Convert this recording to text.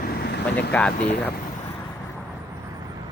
บรรยากาศดีครับ